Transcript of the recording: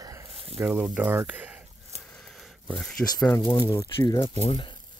It got a little dark, but I've just found one little chewed up one.